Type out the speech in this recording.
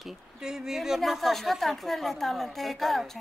Դե մի Մնաց աշխատանքն էլ է տալել, դե կա։